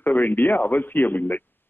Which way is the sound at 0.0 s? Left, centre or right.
Left.